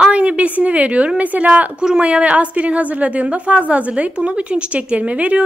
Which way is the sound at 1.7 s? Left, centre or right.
Right.